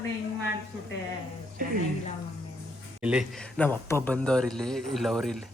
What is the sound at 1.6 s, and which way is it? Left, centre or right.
Speech, right.